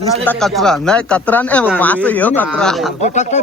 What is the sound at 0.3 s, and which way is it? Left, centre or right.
A man's voice, centre.